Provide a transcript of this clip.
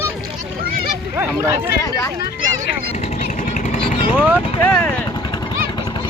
আমরা ওকে।